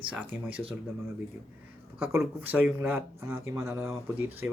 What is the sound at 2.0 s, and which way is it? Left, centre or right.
Speech, centre.